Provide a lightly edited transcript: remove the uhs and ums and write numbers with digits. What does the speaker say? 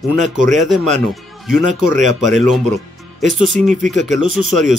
una correa de mano y una correa para el hombro. Esto significa que los usuarios